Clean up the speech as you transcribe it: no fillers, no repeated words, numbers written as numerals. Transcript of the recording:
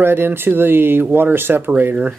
Right into the water separator.